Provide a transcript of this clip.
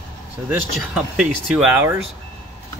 So this job pays 2 hours.